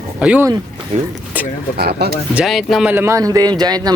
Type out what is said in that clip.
Ayun. Ayun. Apat. Giant ng malaman, hindi yung giant na.